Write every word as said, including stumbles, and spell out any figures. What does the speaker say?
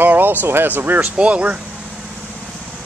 Car also has a rear spoiler.